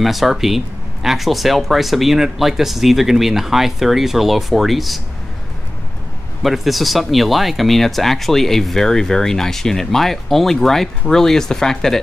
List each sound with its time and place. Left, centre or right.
0.0 s speech: centre
6.4 s speech: centre